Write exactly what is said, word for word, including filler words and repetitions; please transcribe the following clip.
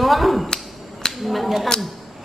Ngon. Mạnh nhật ăn.